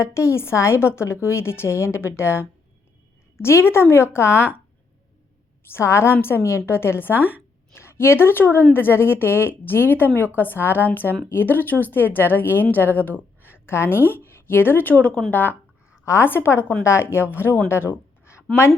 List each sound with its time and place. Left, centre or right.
0.0 s a woman's voice: left
5.6 s a woman's voice: left
17.7 s a sound: left